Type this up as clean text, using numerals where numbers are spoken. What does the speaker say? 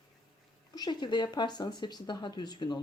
Bu şekilde yaparsanız hepsi daha düzgün olur.